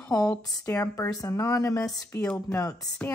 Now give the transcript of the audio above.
Holt Stampers Anonymous Field Note.